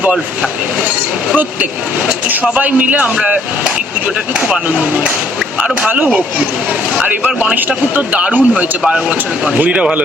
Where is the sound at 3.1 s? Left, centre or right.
Centre.